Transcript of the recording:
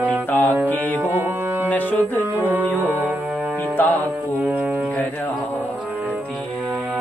पिता के हो नसोध्नु यो पिताको घर आरती।